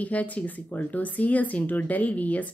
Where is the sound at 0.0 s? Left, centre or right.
Left.